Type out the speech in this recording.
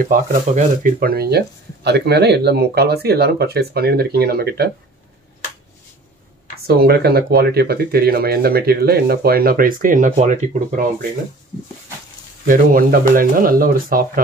பார்க்குறப்பவே அதை ஃபீல் பண்ணுவீங்க. அதுக்கு மேலே எல்லாம் முக்கால்வாசி எல்லாரும் பர்ச்சேஸ் பண்ணியிருந்திருக்கீங்க நம்மக்கிட்ட. ஸோ உங்களுக்கு அந்த குவாலிட்டியை பற்றி தெரியும், நம்ம எந்த மெட்டீரியலில் என்ன ப்ரைஸ்க்கு என்ன குவாலிட்டி கொடுக்குறோம் அப்படின்னு. வெறும் 199 தான். நல்ல ஒரு சாஃப்டான.